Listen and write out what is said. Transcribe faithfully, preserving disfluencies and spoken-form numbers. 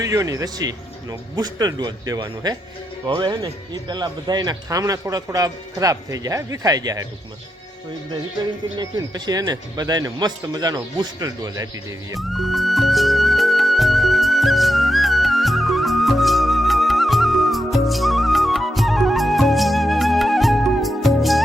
પોલિયોની રસીનો booster dose દેવાનો છે. તો હવે હે ને એ પહેલાં બધા એના ખામણા થોડા થોડા ખરાબ થઈ ગયા, વિખાઈ ગયા છે ટૂંકમાં. તો એ બધા રિપેરિંગ કરી નાખ્યું ને પછી એને બધાને મસ્ત મજાનો બુસ્ટર ડોઝ આપી દેવી.